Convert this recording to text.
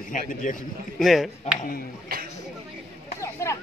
Ne'e.